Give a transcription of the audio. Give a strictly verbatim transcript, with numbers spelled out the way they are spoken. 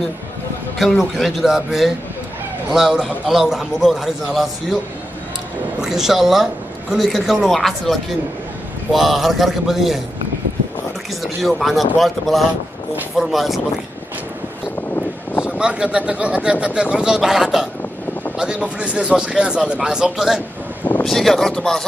Kan loo kicin jira aabbahe, Allah allah raxmado, naxariisna Allah siiyo. Marka insha Allah kolley kan kalena waa casri, laakiin waa harka harka badan yahay, dharkiisa ciyo macnaa quality malaha, wuu furmaayo isla markii. Marka hadday korontada baxda xataa adiga ma fadhiisanaysa, waa shaqeynaysaa le macnaa, sababtoo eh mashiinkaa koronto maaha.